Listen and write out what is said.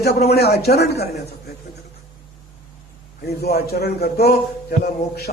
त्याच्याप्रमाणे आचरण करण्याचा प्रयत्न करतात आणि जो आचरण करतो त्याला मोक्ष.